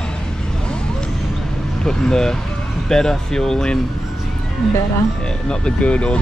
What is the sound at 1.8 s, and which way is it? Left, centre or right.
Vehicle, centre.